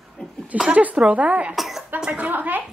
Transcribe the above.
Did she just throw that? Yeah. Okay.